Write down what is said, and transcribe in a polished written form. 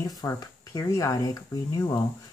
For periodic renewal.